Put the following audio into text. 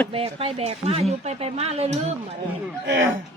แบกไปแบกมาอยู่ไปไปมาเลยลืมอ่ะ